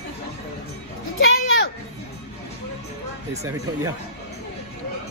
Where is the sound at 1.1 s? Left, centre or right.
Left.